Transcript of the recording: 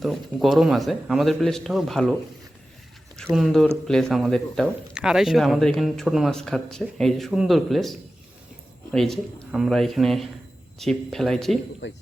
তো গরম আছে। আমাদের প্লেসটাও ভালো, সুন্দর প্লেস আমাদেরটাও। 250। কিন্তু আমাদের এখানে ছোট মাছ খাচ্ছে। এই যে সুন্দর প্লেস, এই যে আমরা এখানে ছিপ ফেলাইছি।